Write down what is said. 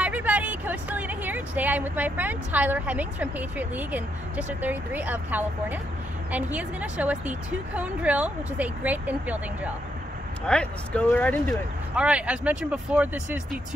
Hi everybody, Coach Delina here. Today I'm with my friend Tyler Hemmings from Patriot League in District 33 of California, and he is going to show us the two-cone drill, which is a great infielding drill. All right, let's go right into it. All right, as mentioned before, this is the